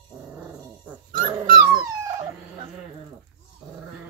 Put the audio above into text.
(no speech)